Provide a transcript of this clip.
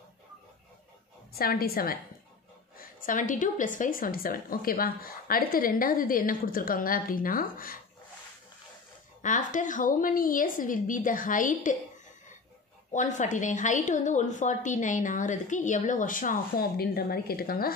77. 72 plus 5 77. ஓகேவா? அடுத்து ரெண்டாவது இது என்ன கொடுத்துருக்காங்க அப்படின்னா, after how many years will be the height 149? Height வந்து 149 ஆகிறதுக்கு எவ்வளோ வருஷம் ஆகும் அப்படின்ற மாதிரி கேட்டிருக்காங்க.